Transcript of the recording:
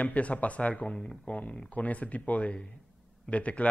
Empieza a pasar con este tipo de teclados.